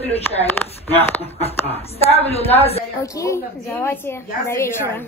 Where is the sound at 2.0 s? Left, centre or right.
Left.